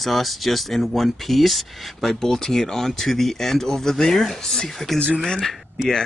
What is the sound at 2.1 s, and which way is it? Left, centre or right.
Speech, centre.